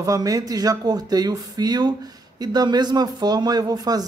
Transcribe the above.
Novamente já cortei o fio e da mesma forma eu vou fazer.